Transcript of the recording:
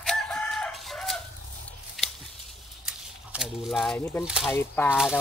ดูลายนี่เป็นไผ่ป่าแต่